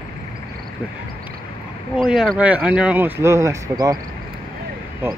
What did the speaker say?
Oh yeah, right, I near almost little less forgot about